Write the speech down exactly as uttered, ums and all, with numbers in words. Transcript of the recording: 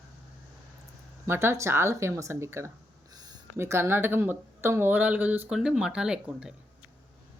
మఠాలు చాలా ఫేమస్ అండి ఇక్కడ. మీ కర్ణాటక మొత్తం ఓవరాల్గా చూసుకుంటే మఠాలు ఎక్కువ ఉంటాయి.